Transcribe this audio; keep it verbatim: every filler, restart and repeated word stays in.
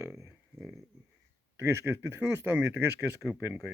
Трішки з підхрустом і трішки з крупинкою.